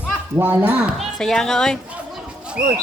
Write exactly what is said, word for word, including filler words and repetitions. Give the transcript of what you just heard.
Wala. Saya nga oy.